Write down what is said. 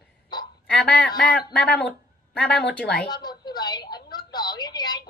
À 3 3 3 3 1 3 3 1 -7. 3 1 -7, ấn nút đỏ cái gì anh?